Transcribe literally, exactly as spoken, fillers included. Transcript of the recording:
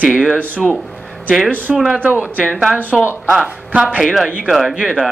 解约书。解约书呢，就简单说啊，他赔了一个月的。